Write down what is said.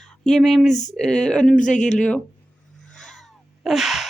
Yemeğimiz önümüze geliyor.